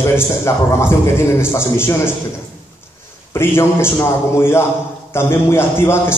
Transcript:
Ver la programación que tienen estas emisiones, etc. Prijon, que es una comunidad también muy activa, que